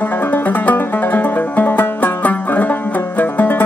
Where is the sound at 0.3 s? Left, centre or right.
Left.